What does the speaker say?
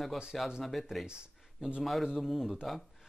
Negociados na B3 e um dos maiores do mundo, tá?